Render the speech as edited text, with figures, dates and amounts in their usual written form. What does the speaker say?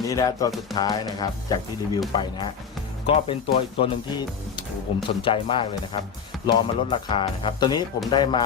นี่แหละตัวสุดท้ายนะครับ จากที่รีวิวไปนะฮะก็เป็นตัวอีกตัวหนึ่งที่ผมสนใจมากเลยนะครับ รอมาลดราคานะครับ ตัวนี้ผมได้มา